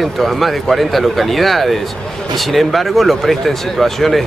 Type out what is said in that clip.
A más de 40 localidades y sin embargo lo presta en situaciones.